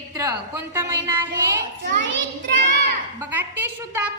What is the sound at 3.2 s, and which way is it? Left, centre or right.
Speech, centre.